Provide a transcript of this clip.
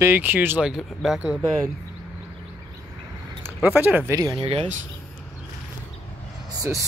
Big, huge, like, back of the bed. What if I did a video on you guys? This is